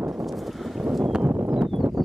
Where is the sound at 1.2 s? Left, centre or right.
Right.